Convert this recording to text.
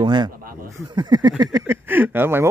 Luôn ha. Ở mai mốt.